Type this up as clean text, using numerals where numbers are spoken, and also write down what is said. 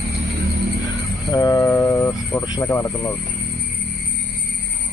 പ്രൊഡക്ഷനൊക്കെ നടക്കുന്നത്.